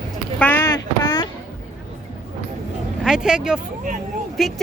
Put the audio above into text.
ป้าป้า I take your picture.